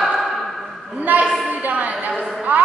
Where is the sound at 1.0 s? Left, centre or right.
Right.